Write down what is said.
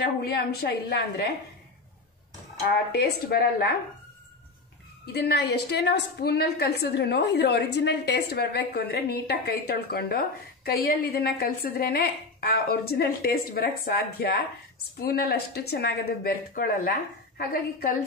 ಹುಳಿ ಅಂಶ ಇಲ್ಲ ಅಂದರೆ ಆ ಟೇಸ್ಟ್ ಬರಲ್ಲ. ಇದನ್ನ ಎಷ್ಟೇ ನಾವು ಸ್ಪೂನಲ್ಲಿ ಕಲಸಿದ್ರು ಇದ್ರ ಒರಿಜಿನಲ್ ಟೇಸ್ಟ್ ಬರಬೇಕು ಅಂದರೆ ನೀಟಾಗಿ ಕೈ ತೊಳ್ಕೊಂಡು ಕೈಯಲ್ಲಿ ಇದನ್ನ ಕಲಸಿದ್ರೇನೆ ಆ ಒರಿಜಿನಲ್ ಟೇಸ್ಟ್ ಬರಕ್ಕೆ ಸಾಧ್ಯ. ಸ್ಪೂನಲ್ಲಿ ಅಷ್ಟು ಚೆನ್ನಾಗದು ಬೆರ್ತ್ಕೊಳ್ಳಲ್ಲ. ಹಾಗಾಗಿ.